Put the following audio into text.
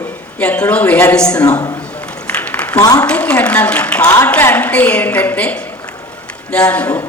ఎక్కడో విహరిస్తున్నాం. పాటకి అన్నాను, పాట అంటే ఏంటంటే దాని.